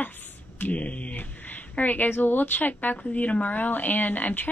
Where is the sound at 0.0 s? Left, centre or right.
Left.